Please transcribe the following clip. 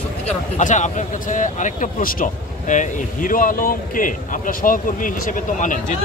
সত্যিকার অর্থে। আচ্ছা, আপনার কাছে আরেকটা প্রশ্ন, হিরো আলমকে আপনার সহকর্মী হিসেবে তো মানেন, যেহেতু।